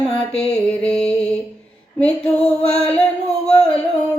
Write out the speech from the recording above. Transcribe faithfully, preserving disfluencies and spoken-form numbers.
માટે રે. મીઠું વાલનું વલોણું.